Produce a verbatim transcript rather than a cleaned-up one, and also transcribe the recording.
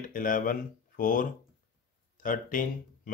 eleven, four, thirteen.